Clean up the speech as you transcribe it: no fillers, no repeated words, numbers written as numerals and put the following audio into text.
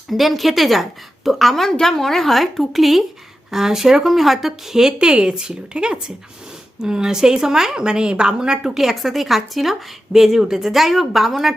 দেন খেতে যায়। তো আমার যা মনে হয় টুকলি সেরকমই হয়তো খেতে গেছিলো, ঠিক আছে। সেই সময় মানে বামুন আর টুকলি একসাথেই খাচ্ছিল, বেজে উঠেছে। যাই হোক, বামুন আর